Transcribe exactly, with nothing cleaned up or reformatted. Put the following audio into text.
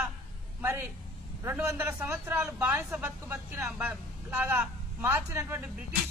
మరి రెండు వందల సంవత్సరాలు బానిస బతుకు బతికిన లాగా మార్చినటువంటి బ్రిటిష్.